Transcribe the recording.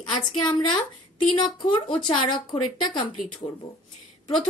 আজকে আমরা 3 অক্ষর ও 4 অক্ষরেরটা কমপ্লিট করব। প্রথম।